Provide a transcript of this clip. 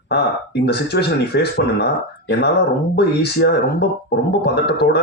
இந்த சுச்சுவேஷனை நீ ஃபேஸ் பண்ணுனா என்னால் ரொம்ப ஈஸியாக ரொம்ப ரொம்ப பதட்டத்தோட.